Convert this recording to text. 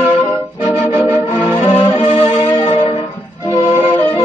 (no speech)